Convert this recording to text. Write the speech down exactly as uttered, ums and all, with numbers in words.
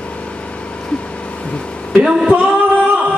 انطلق.